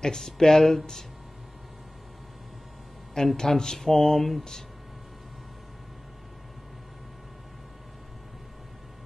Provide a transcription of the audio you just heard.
Expelled and transformed.